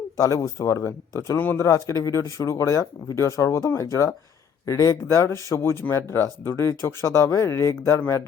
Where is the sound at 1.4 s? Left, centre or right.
Left.